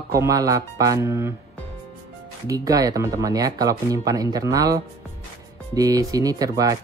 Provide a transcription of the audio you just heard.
2,8 giga ya teman-teman ya. Kalau penyimpanan internal di sini terbaca.